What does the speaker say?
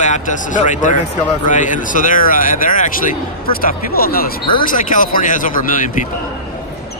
Baptist is right there. Next to Cal Baptist. Right, and so they're actually, first off, people don't know this. Riverside, California has over 1 million people.